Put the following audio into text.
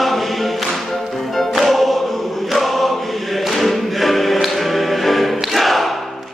모두 여기에 있네.